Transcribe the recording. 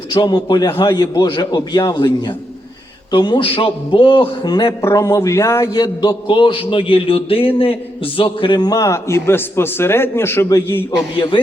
В чому полягає Боже об'явлення? Тому що Бог не промовляє до кожної людини, зокрема і безпосередньо, щоб їй об'явити.